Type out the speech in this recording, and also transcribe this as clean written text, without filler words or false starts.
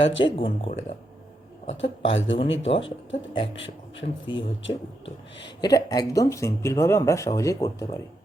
সাহায্যে গুণ করে দাও, অর্থাৎ 5 দুগুণি 10, অর্থাৎ 100। অপশান সি হচ্ছে উত্তর। এটা একদম সিম্পলভাবে আমরা সহজেই করতে পারি।